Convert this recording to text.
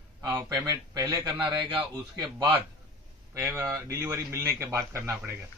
Payment पहले करना रहेगा, उसके बाद डिलीवरी मिलने के बाद करना पड़ेगा।